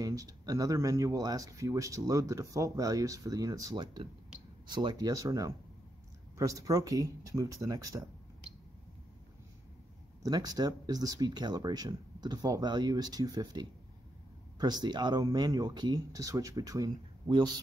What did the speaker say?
Changed, another menu will ask if you wish to load the default values for the unit selected. Select yes or no. Press the Pro key to move to the next step. The next step is the speed calibration. The default value is 250. Press the Auto Manual key to switch between wheel